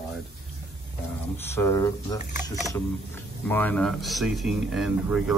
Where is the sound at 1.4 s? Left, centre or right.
Centre.